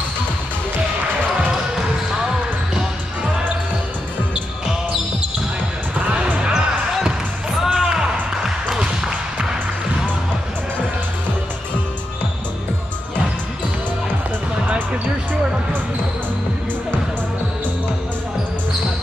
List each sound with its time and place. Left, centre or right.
6.0 s music: right
6.5 s music: centre